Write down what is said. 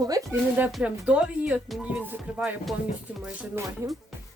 Він іде прям довгий, от мені він закриває повністю майже ноги.